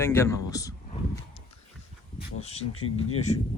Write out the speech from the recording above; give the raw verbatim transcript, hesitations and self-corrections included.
Sen gelme Boz. Boz çünkü gidiyor şu.